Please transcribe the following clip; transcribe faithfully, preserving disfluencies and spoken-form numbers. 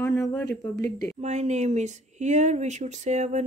On our Republic Day. My name is. Here we should say our